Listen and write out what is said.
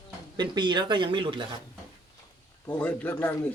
เป็นปีแล้วก็ยังไม่หลุดเหรอครับ ผมเห็นแรกๆนี่